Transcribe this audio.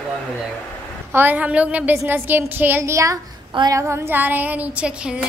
हो जाएगा। और हम लोग ने बिजनेस गेम खेल दिया और अब हम जा रहे हैं नीचे खेलने।